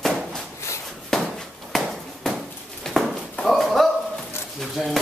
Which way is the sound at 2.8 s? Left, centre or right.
Centre.